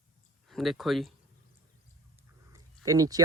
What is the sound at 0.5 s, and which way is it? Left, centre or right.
Speech, centre.